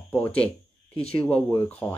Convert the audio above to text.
โปรเจกต์ที่ชื่อว่า Worldcoin